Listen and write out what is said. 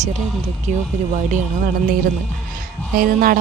എന്തൊക്കെയോ പരിപാടിയാണ് നടന്നിരുന്നത്. അതായത്.